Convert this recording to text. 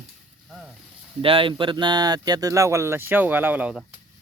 डाळिंब परत ना त्यात लावला, शेवगा लावला होता.